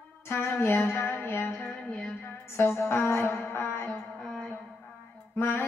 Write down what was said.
Time, yeah, so fine. My.